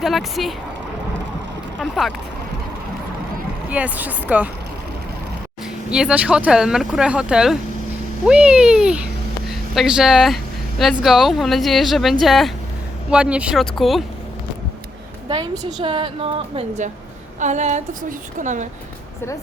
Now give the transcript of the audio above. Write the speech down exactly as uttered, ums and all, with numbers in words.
Galaxy Unpacked. Jest wszystko. Jest nasz hotel, Mercure Hotel. Whee! Także let's go. Mam nadzieję, że będzie ładnie w środku. Wydaje mi się, że no będzie. Ale to w sumie się przekonamy. Zaraz.